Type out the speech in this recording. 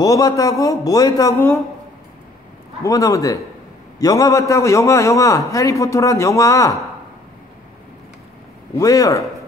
뭐 봤다고? 뭐 했다고? 뭐만 나오면 돼? 영화 봤다고? 영화, 영화. 해리포터란 영화. Where?